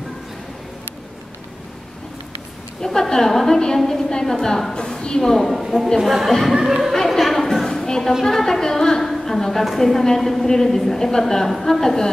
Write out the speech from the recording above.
よかったら輪投げやってみたい方、大きい輪を持ってもらって。はい、じゃあかなたくんは学生さんがやってくれるんですが、よかったらかんたくん。